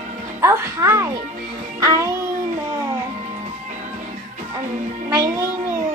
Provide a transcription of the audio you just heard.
Oh, hi. My name